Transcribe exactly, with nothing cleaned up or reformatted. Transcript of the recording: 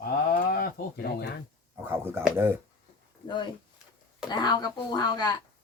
ป้าโทพี่น้องเอ้ย เอาเข่าคือเก่าเด้อ โดย แล้วเฮากระปูเฮากะ